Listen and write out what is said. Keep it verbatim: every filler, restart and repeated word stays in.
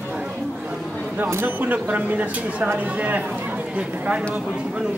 ꯑꯗꯣ ꯑꯝꯇꯪ ꯄꯨꯟꯅ ꯈꯨꯔꯝꯃꯤꯟꯅꯁꯤ ꯏꯆꯥ ꯑꯅꯤꯁꯦ ꯇꯦꯛꯇ ꯀꯥꯏꯗꯕ ꯄꯨꯟꯁꯤꯕ.